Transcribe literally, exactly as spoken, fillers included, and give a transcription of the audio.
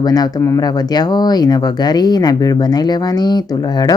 બનાવતો મમરા વધ્યા હોય એને વઘારી એના ભેળ બનાવી લેવાની. તો લો હેડો.